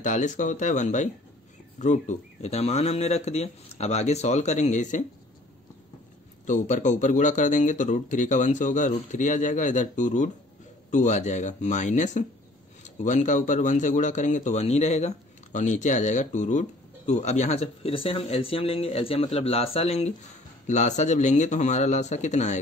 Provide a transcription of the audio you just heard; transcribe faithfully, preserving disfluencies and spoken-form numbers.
पैंतालीस का होता है one by root two, इतना मान हमने रख दिया। अब आगे सॉल्व करेंगे इसे, तो ऊपर का ऊपर गुणा कर देंगे तो रूट थ्री का वन से होगा, रूट थ्री आ जाएगा, इधर to root two आ जाएगा, माइनस वन का ऊपर वन से गुणा करेंगे तो वन ही रहेगा और नीचे आ जाएगा to root two. अब यहाँ से फिर से हम L C M लेंगे, L C M मतलब लासा लेंगे, लासा जब लेंगे तो हमारा लासा कितना आएगा।